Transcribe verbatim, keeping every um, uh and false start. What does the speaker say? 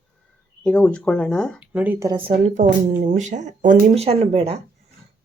ಈಗ ಉಜ್ಕೊಳ್ಳೋಣ. ನೋಡಿ, ಈ ಥರ ಸ್ವಲ್ಪ ಒಂದು ನಿಮಿಷ, ಒಂದು ನಿಮಿಷನೂ ಬೇಡ.